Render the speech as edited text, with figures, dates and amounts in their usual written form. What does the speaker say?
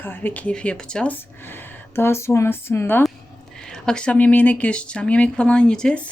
Kahve keyfi yapacağız. Daha sonrasında akşam yemeğine girişeceğim. Yemek falan yiyeceğiz.